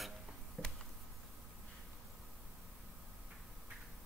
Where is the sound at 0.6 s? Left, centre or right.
Right.